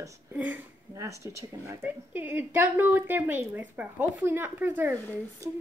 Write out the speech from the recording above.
Nasty chicken nugget. You don't know what they're made with, but hopefully not preservatives.